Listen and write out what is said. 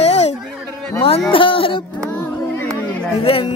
മന്ദാര.